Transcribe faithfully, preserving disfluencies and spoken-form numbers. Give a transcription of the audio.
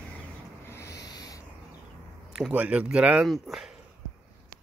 Quello è grande.